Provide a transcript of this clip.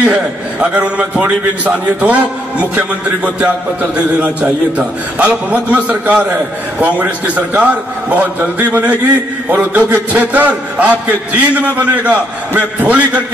है। अगर उनमें थोड़ी भी इंसानियत हो, मुख्यमंत्री को त्याग पत्र दे देना चाहिए था। अल्पमत में सरकार है, कांग्रेस की सरकार बहुत जल्दी बनेगी और औद्योगिक क्षेत्र आपके जींद में बनेगा। मैं झोली करके।